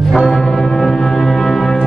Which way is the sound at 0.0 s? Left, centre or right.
Centre.